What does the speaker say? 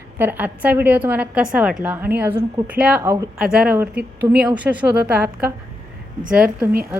तर आजचा व्हिडिओ तुम्हाला कसा वाटला आणि अजून कुठल्या आजारावरती तुम्ही औषध शोधत आहात का? जर तुम्ही